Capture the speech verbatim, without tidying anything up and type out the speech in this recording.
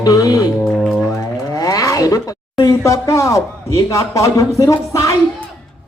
ดี โอ้ย เดี๋ยวดู สี่ต่อเก้าทีมงานปอหยุมสีลุงซ้าย